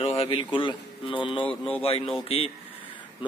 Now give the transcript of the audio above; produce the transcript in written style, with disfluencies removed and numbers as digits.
है बिल्कुल 9 बाई 9 की।